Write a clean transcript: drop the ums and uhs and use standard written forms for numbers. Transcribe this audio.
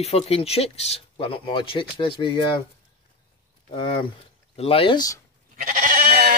Fucking chicks. Well, not my chicks. There's the layers.